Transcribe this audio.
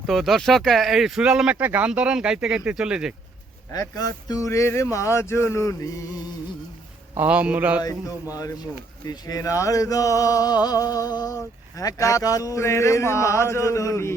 তো দর্শক, এই সুর আলম একটা গান ধরেন, গাইতে গাইতে চলে যাই। একাত্তরের মা জননী, আমরা কোথায় তোমার মুক্তি সেনার দল? একাত্তরের মা জননী।